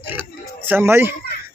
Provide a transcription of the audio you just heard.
শ্যাম ভাই।